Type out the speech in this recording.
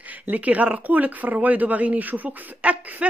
اللي كيغرقوا لك في الروايد وباغيين يشوفوك في اكفس.